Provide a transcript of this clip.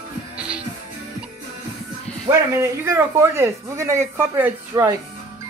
Wait a minute, you can record this. We're gonna get copyright strike.